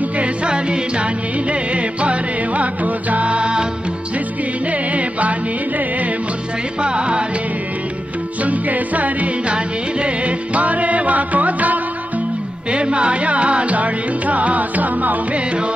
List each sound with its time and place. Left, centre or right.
0.2 s music: right
4.6 s music: right
6.8 s music: right
8.4 s music: right
12.7 s music: right